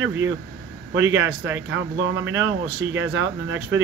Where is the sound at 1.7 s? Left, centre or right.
Right.